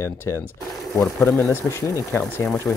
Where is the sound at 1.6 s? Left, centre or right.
Left.